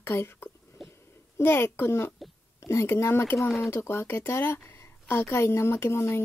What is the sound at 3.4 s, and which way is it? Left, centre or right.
Speech, centre.